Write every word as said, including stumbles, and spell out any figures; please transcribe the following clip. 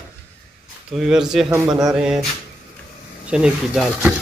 तो व्यूअर्स, ये हम बना रहे हैं चने की दाल।